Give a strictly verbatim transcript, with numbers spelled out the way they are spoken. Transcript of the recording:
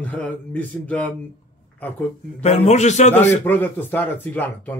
Mislim da ako... Pa može sad da da li je prodata stara ciglana, to